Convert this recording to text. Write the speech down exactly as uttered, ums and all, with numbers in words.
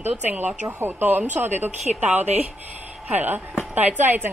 都剩落咗好多，咁所以我哋都 keep，但係我哋係啦，但係真係剩。